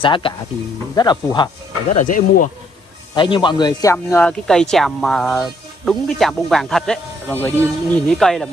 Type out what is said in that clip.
Giá cả thì rất là phù hợp, rất là dễ mua. Đấy, như mọi người xem cái cây tràm mà đúng cái tràm bông vàng thật đấy, mọi người đi nhìn cái cây là.